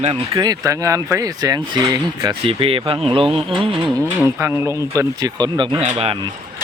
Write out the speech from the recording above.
นั่นเคยแต่งานไฟแสงสีกะสิเพพังลง พังลงเปิ้นสิขนดอกเมื่อบาน